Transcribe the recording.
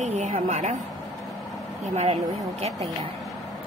ये हमारा लोई हो गया तैयार।